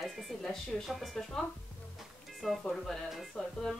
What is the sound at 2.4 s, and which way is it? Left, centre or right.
Speech, centre.